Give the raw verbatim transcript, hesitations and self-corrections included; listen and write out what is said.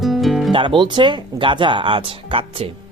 তারা বলছে, গাজা আজ কাঁদছে।